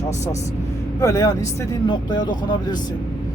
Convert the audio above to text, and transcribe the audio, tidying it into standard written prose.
Hassas. Böyle yani istediğin noktaya dokunabilirsin.